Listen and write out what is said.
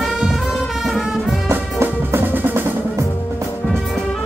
(no speech)